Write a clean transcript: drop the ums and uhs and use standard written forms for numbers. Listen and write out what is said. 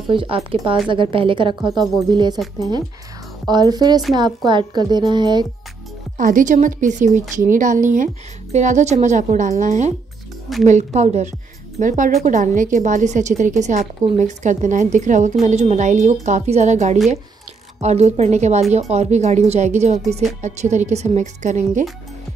फिर आपके पास अगर पहले का रखा हो तो आप वो भी ले सकते हैं। और फिर इसमें आपको ऐड कर देना है आधी चम्मच पीसी हुई चीनी डालनी है। फिर आधा चम्मच आपको डालना है milk powder. Milk powder को डालने के बाद इसे अच्छी तरीके से आपको मिक्स कर देना है। दिख रहा होगा कि मैंने जो मलाई ली है वो काफ़ी ज़्यादा गाढ़ी है और दूध पड़ने के बाद ये और भी गाढ़ी हो जाएगी जब आप इसे अच्छे तरीके से मिक्स करेंगे।